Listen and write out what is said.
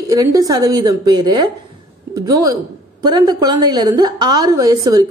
2% பேரு பிறந்த குழந்தையில இருந்து 6 வயசு வரைக்கும்.